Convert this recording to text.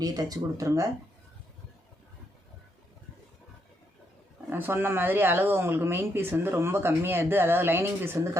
அப்படியே தச்சு கொடுத்துருங்க. நான் சொன்ன மாதிரி அளவு உங்களுக்கு மெயின் பீஸ் வந்து ரொம்ப கம்மியாக இருக்குது, அதாவது லைனிங் பீஸ் வந்து.